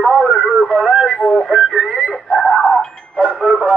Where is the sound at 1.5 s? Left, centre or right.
Centre.